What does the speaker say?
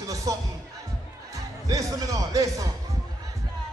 Something. Listen me now, listen.